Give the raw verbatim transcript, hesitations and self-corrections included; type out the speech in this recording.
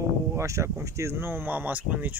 Așa cum știți, nu m-am ascuns.